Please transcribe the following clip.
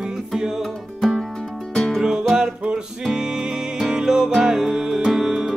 Vicio, probar por si lo val.